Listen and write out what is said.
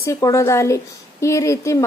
ಕೊಡೋದಾಗಲಿ, ಈ ರೀತಿ.